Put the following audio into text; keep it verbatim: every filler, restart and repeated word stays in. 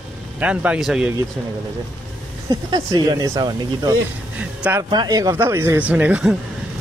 कान पाकिसक्यो गीत सुनेकोले चाहिँ। श्री गणेश भन्ने गीत हो, चार पाँच एक हप्ता भइसक्यो सुनेको।